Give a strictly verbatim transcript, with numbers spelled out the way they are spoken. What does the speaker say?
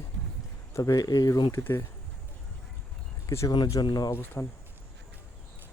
তবে এই রুমটিতে কিছুক্ষণের জন্য অবস্থান।